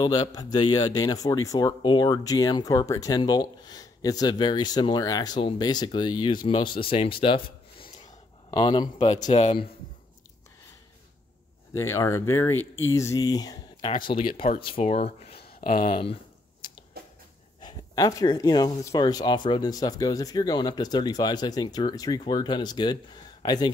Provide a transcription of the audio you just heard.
Build up the Dana 44 or GM corporate 10 bolt. It's a very similar axle. Basically, use most of the same stuff on them, but they are a very easy axle to get parts for. After, you know, as far as off-road and stuff goes, if you're going up to 35s, I think three-quarter ton is good. I think.